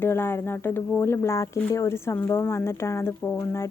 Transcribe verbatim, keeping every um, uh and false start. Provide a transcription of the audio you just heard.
ായിരുന്നു കേട്ടോ. ഇതുപോലെ ബ്ലാക്കിന്റെ ഒരു സംഭവം വന്നിട്ടാണ് അത് പോകുന്നത്.